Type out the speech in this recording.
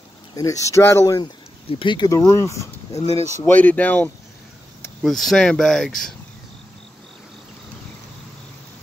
And it's straddling the peak of the roof, and then it's weighted down with sandbags.